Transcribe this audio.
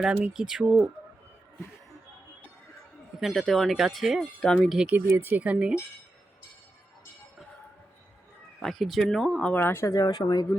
আমি কিছু এখানটাতে অনেক আছে, তো আমি ঢেকে দিয়েছি এখানে পাখির জন্য। আবার আসা যাওয়ার সময় এগুলি।